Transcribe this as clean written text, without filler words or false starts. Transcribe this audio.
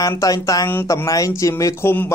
នតែងតាំងតំណែងជាមេឃុំ។